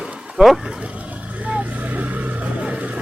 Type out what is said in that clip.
Co?